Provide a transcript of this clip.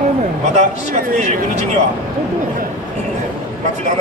また7月29日には祭りの。